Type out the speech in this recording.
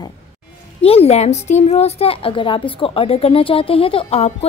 ये lamb steam roast है। अगर आप इसको ऑर्डर करना चाहते हैं तो आपको